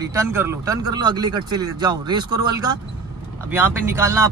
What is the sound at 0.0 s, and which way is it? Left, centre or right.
Speech, centre.